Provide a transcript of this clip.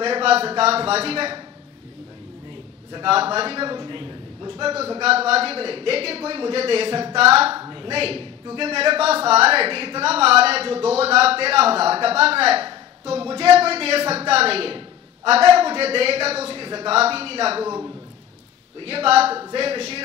मेरे पास ज़कात वाजिब है? ज़कात वाजिब है मुझ पर तो ज़कात वाजिब नहीं, लेकिन कोई मुझे दे सकता नहीं, क्योंकि मेरे पास ऑलरेडी इतना माल है जो 2,13,000 का बन रहा है, तो मुझे कोई दे सकता नहीं है। अगर मुझे देगा तो उसकी ज़कात ही नहीं लागू होगी। तो ये बात ज़हन नशीन।